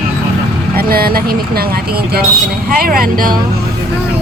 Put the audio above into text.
At nanahimik na ang ating Indianong Pinoy. Hi, Randall!